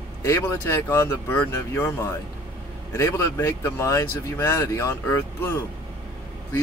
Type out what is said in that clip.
Able to take on the burden of your mind, and able to make the minds of humanity on earth bloom. Please.